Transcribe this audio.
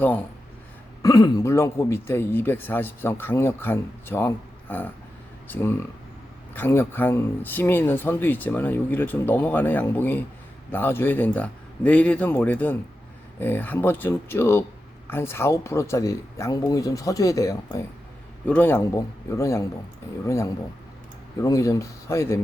물론 그 밑에 240선 강력한 저항, 지금 강력한 힘이 있는 선도 있지만은 여기를 좀 넘어가는 양봉이 나와줘야 된다. 내일이든 모레든 한 번쯤 쭉 한 4, 5%짜리 양봉이 좀 서줘야 돼요. 요런 양봉, 요런 양봉, 요런 양봉, 요런 게 좀 서야 됩니다.